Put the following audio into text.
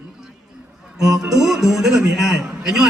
ออกดูดูได้อล่ะนี่อ้าย กะย้อน